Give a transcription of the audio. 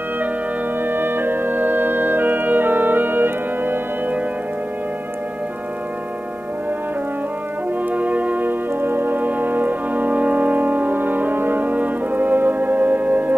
(no speech)